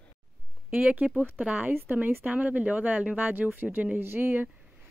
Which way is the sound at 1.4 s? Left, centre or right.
Right.